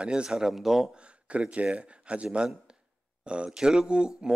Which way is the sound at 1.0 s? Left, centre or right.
Centre.